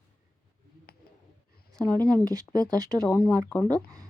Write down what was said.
So ನೋಡಿ, ನಮ್ಗೆ ಎಷ್ಟು ಬೇಕಷ್ಟು ರೌಂಡ್ ಮಾಡಿಕೊಂಡು.